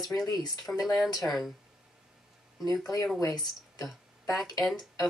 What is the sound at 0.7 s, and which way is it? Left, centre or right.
Speech, centre.